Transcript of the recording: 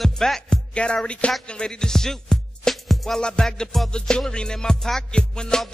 The back, got already cocked and ready to shoot. While I bagged up all the jewelry in my pocket when all the